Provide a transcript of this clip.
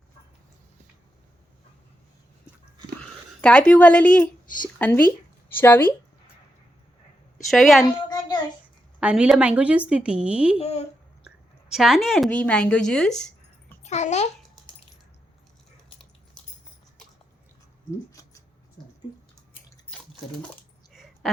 काय पिऊ घालली Anvi? श्रावी, श्रावी, अन्वीला mango juice देती. छान आहे अन्वी मँगो ज्यूस. छान आहे. चालते. करून.